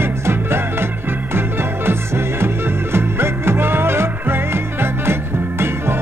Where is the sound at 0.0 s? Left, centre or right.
Right.